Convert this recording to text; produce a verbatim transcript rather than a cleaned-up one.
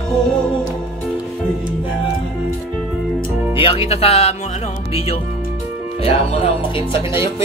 Di ka kita sa mo, ano, video. Kaya mo na, makita sabi na yung.